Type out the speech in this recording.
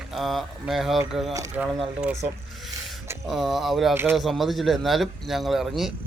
ആ മേഘമൊക്കെ കാണാൻ നല്ല രസം. അവരാൾക്കാരെ സമ്മതിച്ചില്ല, എന്നാലും ഞങ്ങൾ ഇറങ്ങി.